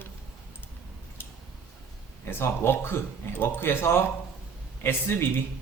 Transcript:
에서 work, 예, work에서 SBB.